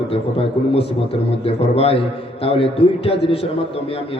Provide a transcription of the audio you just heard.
মধ্যে পড়বাই, কোন মুসিবতের মধ্যে পড়বাই, তাহলে দুইটা জিনিসের মাধ্যমে আমি।